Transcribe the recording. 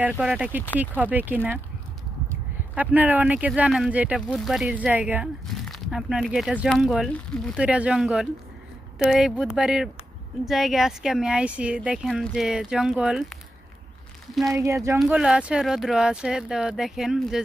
Share করাটা কি ঠিক হবে কিনা। আপনারা অনেকে জানেন যে এটা বুধবাড়ির জায়গা, আপনার কি এটা জঙ্গল, ভুতুড়া জঙ্গল। তো এই বুধবাড়ির জায়গায় আজকে আমি আইছি। দেখেন যে জঙ্গল, আপনার গিয়া জঙ্গলও আছে, রৌদ্র আছে। তো দেখেন যে।